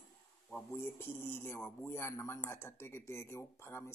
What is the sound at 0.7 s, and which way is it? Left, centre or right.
Speech, left.